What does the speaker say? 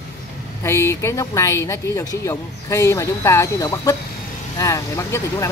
Thì cái nút này nó chỉ được sử dụng khi mà chúng ta ở chế độ bắt vít. Thì bắt vít thì chúng ta.